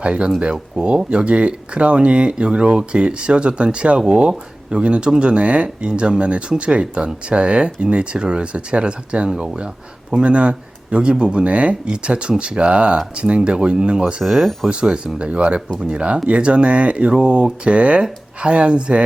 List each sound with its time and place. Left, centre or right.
0.0 s speech: right
5.6 s speech: right
14.3 s speech: centre
14.7 s speech: right